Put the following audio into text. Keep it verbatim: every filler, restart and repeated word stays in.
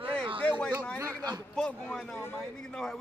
Yeah, that way, man. Nigga know what the fuck going on, man. Nigga know how we.